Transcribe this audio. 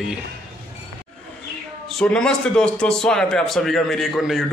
सो नमस्ते दोस्तों, स्वागत है आप सभी का मेरी एक और नई।